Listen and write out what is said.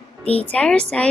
The tire size